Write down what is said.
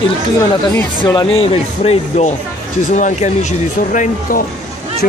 Il clima natalizio, la neve, il freddo, ci sono anche amici di Sorrento, c'è